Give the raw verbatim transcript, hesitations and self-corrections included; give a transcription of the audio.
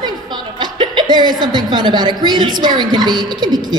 Fun about it. There is something fun about it. Creative swearing can be, it can be cute.